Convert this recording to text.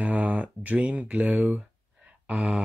Dream Glow.